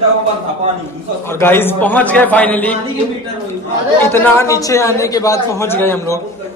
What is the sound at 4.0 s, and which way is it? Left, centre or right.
A man's voice, centre.